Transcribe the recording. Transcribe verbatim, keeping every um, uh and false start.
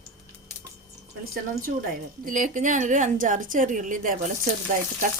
വെളിച്ചെണ്ണ ഒന്ന് ചൂടായി വരും. ഇതിലേക്ക് ഞാനൊരു അഞ്ചാറ് ചെറിയുള്ളി ഇതേപോലെ ചെറുതായിട്ട് കട്ട്.